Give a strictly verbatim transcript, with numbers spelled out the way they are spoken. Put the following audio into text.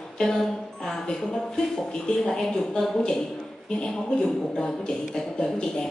Cho nên à, Việt Hương có thuyết phục chị Tiên là em dùng tên của chị nhưng em không có dùng cuộc đời của chị, tại cuộc đời của chị đẹp.